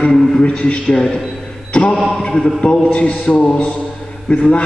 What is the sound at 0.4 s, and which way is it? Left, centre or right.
Speech, left.